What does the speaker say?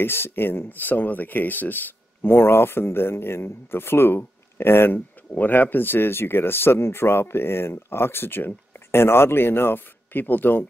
In some of the cases, more often than in the flu. And what happens is you get a sudden drop in oxygen. And oddly enough, people don't